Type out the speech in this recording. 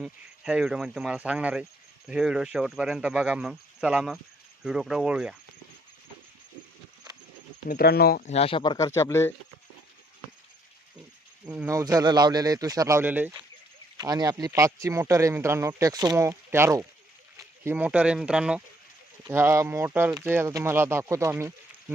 ह्या व्हिडिओमध्ये तुम्हाला सांगणार आहे. तर हे व्हिडिओ शेवटपर्यंत बघा. मग चला मग व्हिडिओकडे वळूया. मित्रांनो, हे अशा प्रकारचे आपले नवझलं लावलेले, तुषार लावलेले आणि आपली 5ची मोटर आहे मित्रांनो, टेक्सोमो टॅरो ही मोटर आहे मित्रांनो. ह्या मोटरचे आता तुम्हाला दाखवतो आम्ही.